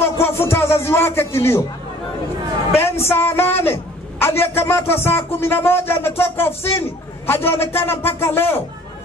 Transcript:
Kuwafuta wazazi wake kilio. Ben Saanane aliyekamatwa saa 11 ametoka ofisini, hajaonekana mpaka leo.